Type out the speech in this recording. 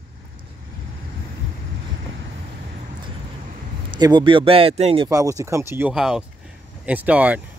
It would be a bad thing if I was to come to your house and start